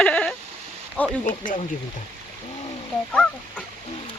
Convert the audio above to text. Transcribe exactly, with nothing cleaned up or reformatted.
어, 여기 있네. 작은 개구리다.